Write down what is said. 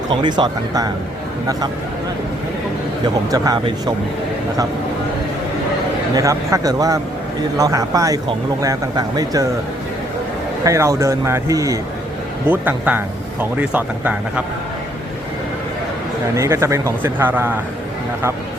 ของรีสอร์ทต่างๆนะครับ เดี๋ยวผมจะพาไปชมนะครับ นี่ครับ ถ้าเกิดว่าเราหาป้ายของโรงแรมต่างๆ ไม่เจอ ให้เราเดินมาที่บูธต่างๆ ของรีสอร์ทต่างๆนะครับ อันนี้ก็จะเป็นของเซนทารานะครับ